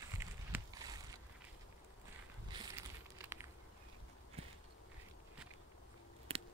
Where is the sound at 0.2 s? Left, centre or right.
Centre.